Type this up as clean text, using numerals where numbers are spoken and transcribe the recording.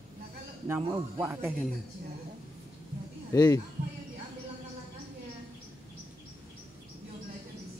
Nyamuk akeh ini. Hei.